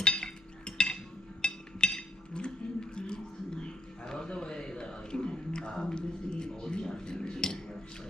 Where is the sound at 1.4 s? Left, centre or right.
Left.